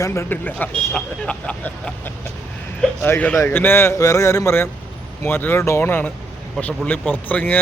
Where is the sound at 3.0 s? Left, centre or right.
Left.